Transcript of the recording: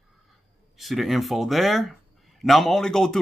See the info there. Now I'm only go through